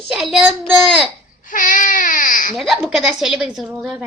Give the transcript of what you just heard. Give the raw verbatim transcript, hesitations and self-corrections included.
Mı? Ha. Neden bu kadar söylemek zor oluyor? Ben?